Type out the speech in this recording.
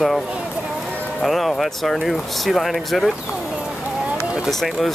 So, I don't know, that's our new sea lion exhibit at the St. Louis.